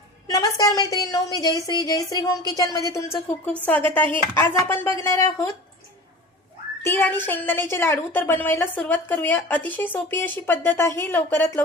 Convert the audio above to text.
नमस्कार मैत्रिणींनो, मी जयश्री, जयश्री होम किचनमध्ये तुमचं खूप खूप स्वागत आहे. आज आपण बघणार आहोत तीळ आणि शेंगदाण्याचे लाडू. तर बनवायला सुरुवात करूया. अतिशय सोपी अशी पद्धत आहे, लवकरात लवकर.